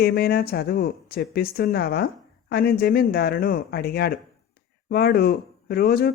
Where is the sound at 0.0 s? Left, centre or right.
Left.